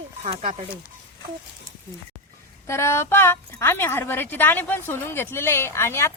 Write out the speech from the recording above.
हा कातडे. तर पहा, आम्ही हरभऱ्याचे दाणे पण सोलून घेतलेले आहे आणि आता.